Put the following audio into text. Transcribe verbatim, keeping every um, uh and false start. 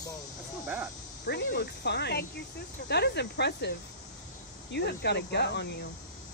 That's not bad. Brittany looks fine. Thank your sister. That is impressive. You have got a gut on you.